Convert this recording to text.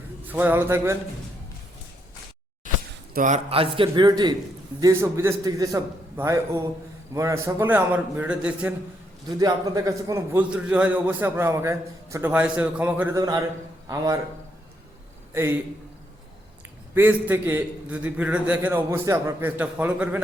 সবাই ভালো থাকবেন। তো আর আজকের ভিডিওটি দেশ ও বিদেশ থেকে যেসব ভাই ও বোনেরা সকলে আমার ভিডিওটা দেখছেন, যদি আপনাদের কাছে কোনো ভুল ত্রুটি হয় অবশ্যই আপনারা আমাকে ছোটো ভাই হিসেবে ক্ষমা করে দেবেন। আর আমার এই পেজ থেকে যদি ভিডিওটা দেখেন অবশ্যই আপনার পেজটা ফলো করবেন।